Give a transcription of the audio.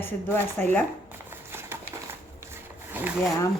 দোয়া চাইলাম। এই যে আম।